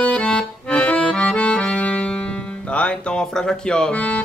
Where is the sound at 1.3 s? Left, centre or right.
Left.